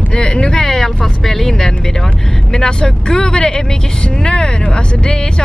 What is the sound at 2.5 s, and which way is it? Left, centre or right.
Speech, centre.